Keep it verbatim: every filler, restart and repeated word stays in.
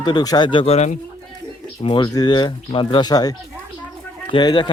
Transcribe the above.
যতটুকু সাহায্য করেন মসজিদে, মাদ্রাসায়, যে যেখানে।